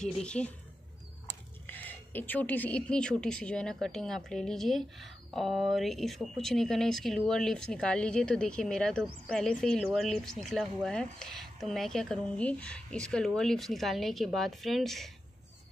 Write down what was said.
ये देखिए, एक छोटी सी, इतनी छोटी सी जो है ना कटिंग आप ले लीजिए और इसको कुछ नहीं करना है, इसकी लोअर लिप्स निकाल लीजिए। तो देखिए मेरा तो पहले से ही लोअर लिप्स निकला हुआ है, तो मैं क्या करूँगी, इसका लोअर लिप्स निकालने के बाद फ्रेंड्स।